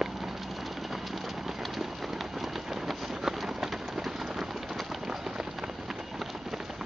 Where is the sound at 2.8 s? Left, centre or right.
Centre.